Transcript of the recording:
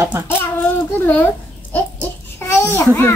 Ăn cái miệng.